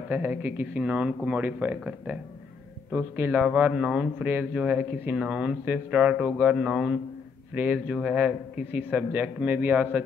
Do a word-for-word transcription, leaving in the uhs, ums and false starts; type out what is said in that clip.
है कि किसी नाउन को मॉडिफाई करता है। तो उसके अलावा नाउन फ्रेज जो है किसी नाउन से स्टार्ट होगा, नाउन फ्रेज जो है किसी सब्जेक्ट में भी आ सकता।